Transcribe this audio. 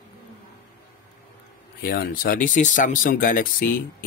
Ayun. So, this is Samsung Galaxy.